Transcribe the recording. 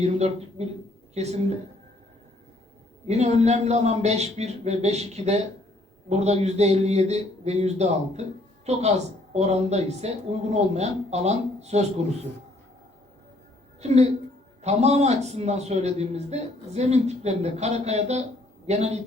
24'lük bir kesimde. Yine önlemli alan 5.1 ve 5.2'de burada %57 ve %6. Çok az oranda ise uygun olmayan alan söz konusu. Şimdi tamamı açısından söylediğimizde zemin tiplerinde Karakaya'da genel.